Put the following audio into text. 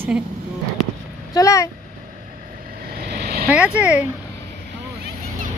চলে আয়। হয়ে গেছে।